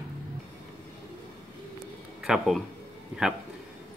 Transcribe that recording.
ครับผมนี่ครับ